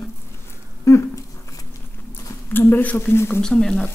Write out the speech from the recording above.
J'aime bien les champignons comme ça, mais il n'y en a